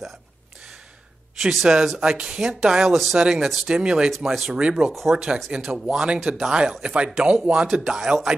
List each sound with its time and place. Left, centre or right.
1.5 s speech: centre
4.6 s speech: right
6.1 s speech: centre; by 7.6 s right
7.7 s speech: centre